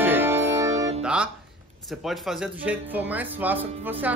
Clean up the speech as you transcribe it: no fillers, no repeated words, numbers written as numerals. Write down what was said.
Jeito, tá? Você pode fazer do jeito que for mais fácil que você